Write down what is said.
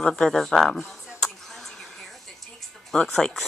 Little bit of, looks like